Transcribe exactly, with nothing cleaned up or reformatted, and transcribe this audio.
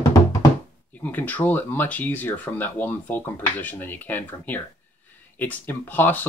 You can control it much easier from that one fulcrum position than you can from here. It's impossible.